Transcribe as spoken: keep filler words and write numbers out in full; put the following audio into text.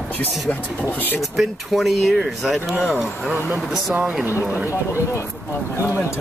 You see, that's bullshit. It's been twenty years. I don't know. I don't remember the song anymore.